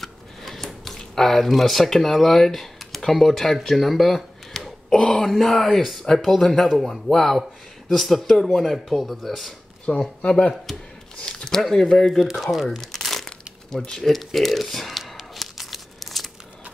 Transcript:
My second allied, Combo Attack Janemba. Oh, nice! I pulled another one. Wow. This is the third one I've pulled of this. So, not bad. It's apparently a very good card, which it is.